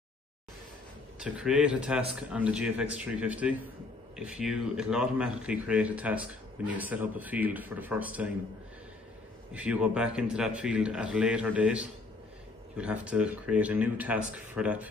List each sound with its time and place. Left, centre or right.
1.2 s speech: centre
9.5 s speech: centre